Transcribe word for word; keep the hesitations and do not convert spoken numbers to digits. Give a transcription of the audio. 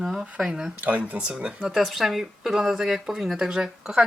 No, fajne. Ale intensywny. No teraz przynajmniej wygląda tak, jak powinno, także kochani.